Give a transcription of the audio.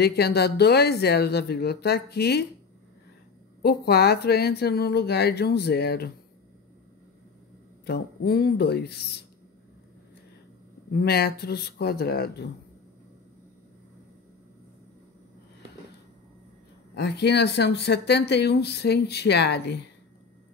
Que anda 2 zeros, a vírgula está aqui, o 4 entra no lugar de um zero. Então, 1, 2 metros quadrados. Aqui nós temos 71 centiare.